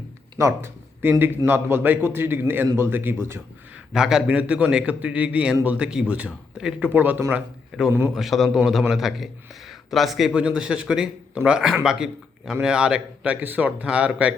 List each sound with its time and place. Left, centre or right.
0.3 s speech: right
1.0 s a man's voice: right
3.9 s speech: centre
6.8 s a man's voice: right
8.1 s a man's voice: centre